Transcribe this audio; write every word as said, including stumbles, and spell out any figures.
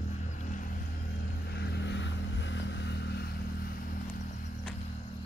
(no speech)